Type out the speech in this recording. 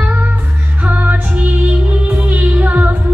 Ho tsis yog.